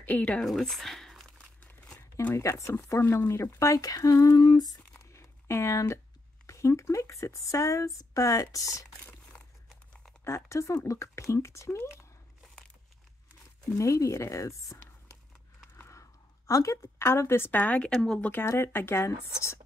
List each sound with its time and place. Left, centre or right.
0.0 s a woman's voice: left
0.4 s crumpling: centre
2.3 s speech: left
3.5 s speech: left
4.9 s crumpling: left
6.4 s speech: left
10.2 s speech: left
13.7 s speech: left
15.7 s a sound: left
17.5 s speech: left
17.8 s speech: centre
18.3 s speech: left